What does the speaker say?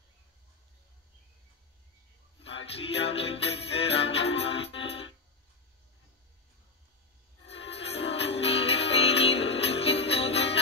Maria, mãe terceira mamãe. Estou me referindo que todos.